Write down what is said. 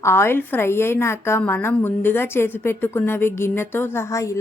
Oil fry అయినాక మనం ముందుగా చేసి పెట్టుకున్నవి గిన్నెతో సహా.